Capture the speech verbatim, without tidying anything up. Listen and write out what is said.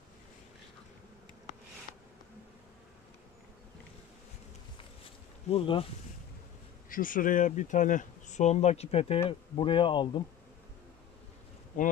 Burada şu sıraya bir tane sondaki peteği buraya aldım. Ona